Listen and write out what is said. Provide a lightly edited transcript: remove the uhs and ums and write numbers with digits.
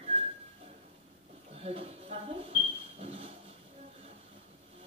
صافي.